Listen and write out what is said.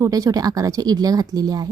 छोट्या छोट्या आकाराच्या इडल्या घातलेल्या आहेत.